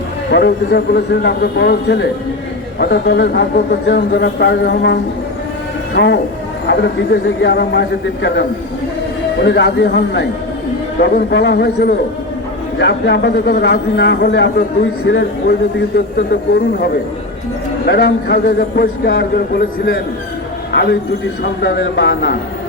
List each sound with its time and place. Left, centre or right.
0.3 s speech: left
21.6 s speech: left